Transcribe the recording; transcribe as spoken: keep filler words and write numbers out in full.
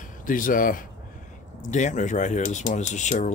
These uh, dampeners right here. This one is a Chevrolet.